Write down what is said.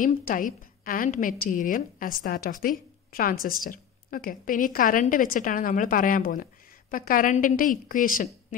Type and material as that of the transistor. Okay, അപ്പോൾ ഇനി current വെച്ചിട്ടാണ് നമ്മൾ പറയാൻ പോകുന്നത്. അപ്പോൾ കറണ്ടിന്റെ ഇക്വേഷൻ.